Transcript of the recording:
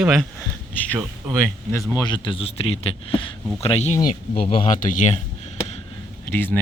Що ви не зможете зустріти в Україні, бо багато є різних.